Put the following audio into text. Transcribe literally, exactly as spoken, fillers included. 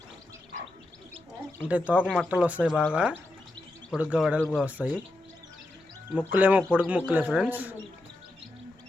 అంటే తోక మట్టలు వస్తాయి, బాగా పొడుగ్గా వెడల్పుగా వస్తాయి. ముక్కులేమో పొడుగు ముక్కులే ఫ్రెండ్స్.